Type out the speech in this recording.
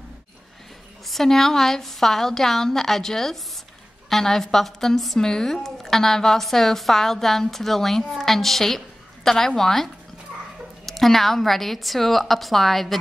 So now I've filed down the edges and I've buffed them smooth, and I've also filed them to the length and shape that I want. And now I'm ready to apply the